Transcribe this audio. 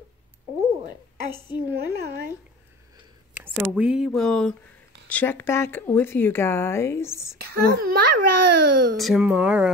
Oh, I see one eye. So we will check back with you guys tomorrow. Tomorrow.